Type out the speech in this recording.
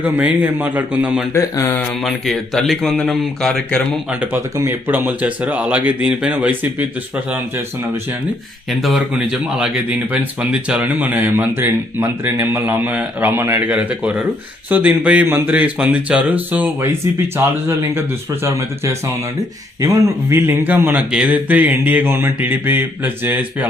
మెయిన్గా ఏం మాట్లాడుకుందామంటే మనకి తల్లికి వందనం కార్యక్రమం అంటే పథకం ఎప్పుడు అమలు చేస్తారో, అలాగే దీనిపైన వైసీపీ దుష్ప్రచారం చేస్తున్న విషయాన్ని ఎంతవరకు నిజం, అలాగే దీనిపైన స్పందించాలని మన మంత్రి నిమ్మల రామానాయుడు గారు అయితే కోరారు. సో దీనిపై మంత్రి స్పందించారు. సో వైసీపీ చాలా రోజులు ఇంకా దుష్ప్రచారం అయితే చేస్తూ ఉందండి. ఈవెన్ వీళ్ళు ఇంకా మనకి ఏదైతే NDA government TDP plus JSP.